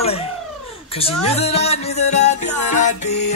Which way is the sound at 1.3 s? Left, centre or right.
Centre.